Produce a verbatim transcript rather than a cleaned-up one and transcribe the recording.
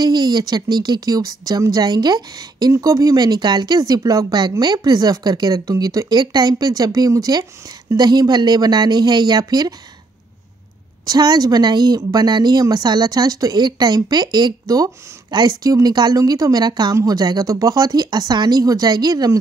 ही ये चटनी के क्यूब्स जम जाएंगे। इनको भी मैं निकाल के zip lock bag में प्रिजर्व करके रख दूंगी। तो एक टाइम पे जब भी मुझे दही भल्ले बनाने हैं या फिर छाछ बनाई बनानी है, मसाला छाछ, तो एक टाइम पे एक दो आइस क्यूब निकाल लूँगी तो मेरा काम हो जाएगा। तो बहुत ही आसानी हो जाएगी।